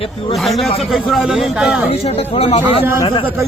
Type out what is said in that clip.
राहण्याचं काहीच राहिलं नाही इथं. लहान माणसाचं काही.